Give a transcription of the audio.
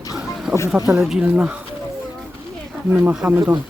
Obywatele Wilna. My machamy do